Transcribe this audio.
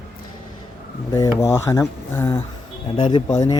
നമ്മുടെ വാഹനം 2017.